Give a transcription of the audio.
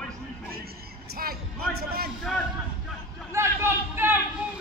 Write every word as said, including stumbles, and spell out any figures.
Tight, man to man.